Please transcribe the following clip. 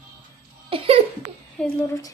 His little.